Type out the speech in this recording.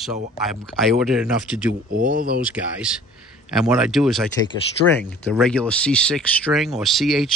So I ordered enough to do all those guys. And what I do is I take a string, the regular C6 string or C8